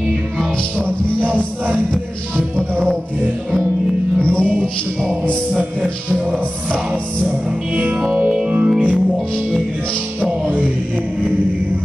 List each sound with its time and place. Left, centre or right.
0.7 s music: right
4.2 s music: left
7.7 s music: right